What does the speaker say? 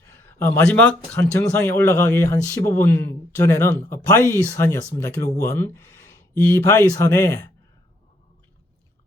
마지막 한 정상에 올라가기 한 15분 전에는 바위산이었습니다. 결국은 이 바위산에